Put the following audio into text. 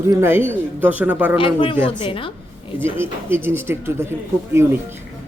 নাই, 10 আনা 12 আনার মধ্যে আছে। না? এই যে এই জিনিসটা একটু দেখেন, খুব ইউনিক।